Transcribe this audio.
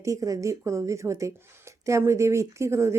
ती क्रोधित होते. त्यामुळे देवी इतकी क्रोधित.